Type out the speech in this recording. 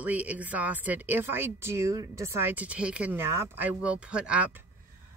Exhausted. If I do decide to take a nap, I will put up